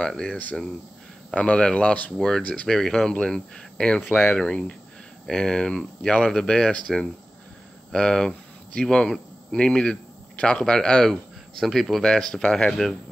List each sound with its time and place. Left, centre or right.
1.3 s speech: centre
2.4 s speech: left
2.7 s speech: centre
6.9 s speech: centre
7.9 s speech: centre
11.6 s speech: centre